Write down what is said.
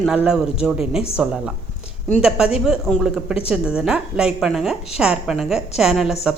நல்ல ஒரு ஜோடின்னே சொல்லலாம். இந்த பதிவு உங்களுக்கு பிடிச்சிருந்ததுன்னா லைக் பண்ணுங்கள், ஷேர் பண்ணுங்கள், சேனலை.